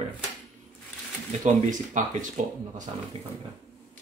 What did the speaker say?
Ito ang basic package po na kasama natin camera.